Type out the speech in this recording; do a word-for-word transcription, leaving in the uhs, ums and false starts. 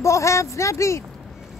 Bo hev nebîn.